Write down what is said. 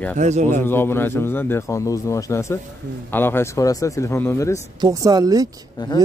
O'zimiz obunachimizdan, dehqonni o'zini mashinasi. Aloqaga chiqaverasizlar, telefon nomeringiz? 90lik.